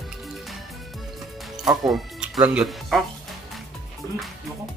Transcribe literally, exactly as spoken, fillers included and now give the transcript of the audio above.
Ako, langgit. Ah. Mm,